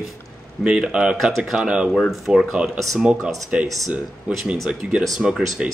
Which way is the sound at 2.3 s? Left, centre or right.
Centre.